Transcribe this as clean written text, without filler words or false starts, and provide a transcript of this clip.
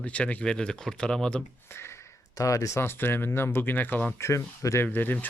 İçerideki verileri kurtaramadım. Ta lisans döneminden bugüne kalan tüm ödevlerim,